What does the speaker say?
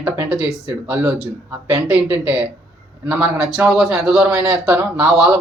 పెంట చేసేసాడు అల్లు అర్జున్. ఆ పెంట ఏంటంటే, మనకు నచ్చిన వాళ్ళ కోసం ఎంత దూరం అయినా ఎత్తాను, నా వాళ్ళ.